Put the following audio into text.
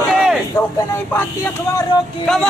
सूख नहीं पाती अखबारों की।